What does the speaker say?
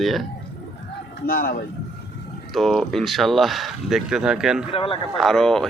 দিয়ে। না না ভাই। তো ইনশাল্লাহ দেখতে থাকেন আরও।